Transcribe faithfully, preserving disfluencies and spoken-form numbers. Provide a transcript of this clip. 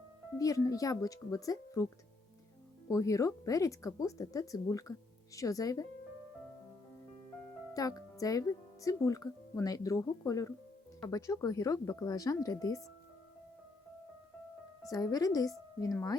Вірно, яблучко, бо це фрукт. Огірок, перець, капуста та цибулька. Що зайве? Так, зайве цибулька, вона й другого кольору. Кабачок, огірок, баклажан, редис. Зайвий редис, він має